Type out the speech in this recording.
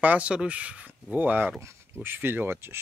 Pássaros voaram, os filhotes.